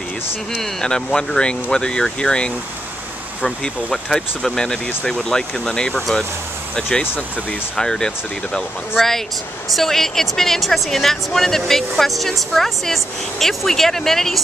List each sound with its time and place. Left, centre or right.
0.6 s speech: centre
9.8 s a woman's voice: centre